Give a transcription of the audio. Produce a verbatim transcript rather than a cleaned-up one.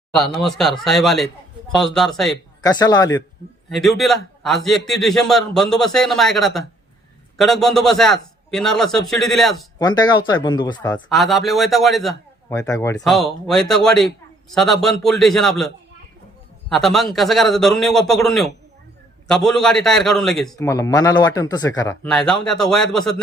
नमस्कार साहेब आलेत, फौजदार साहेब. कशाला आलेत? हे ड्युटीला. आज एकतीस डिसेंबर, बंदोबस्त आहे ना माझ्याकडे. आता कडक बंदोबस्त आहे. आज पिनारला सबसिडी दिली आज. कोणत्या गावचा आहे बंदोबस्त आज? आज आपल्या वैतागवाडीचा. वैतागवाडीचा. हो, वैतागवाडी सदा बंद पोलीस स्टेशन आपलं. आता मग कसं करायचं? धरून नेऊ का पकडून नेऊ का बोलू गाडी टायर काढून लगेच? तुम्हाला मनाला वाटन तसं करा. नाही, जाऊन दे आता, वयात बसत नाही.